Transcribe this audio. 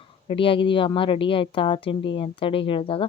ರೆಡಿಯಾಗಿದ್ದೀವಿ ಅಮ್ಮ, ರೆಡಿ ಆಯಿತಾ ತಿಂಡಿ ಅಂತೇಳಿ ಹೇಳಿದಾಗ.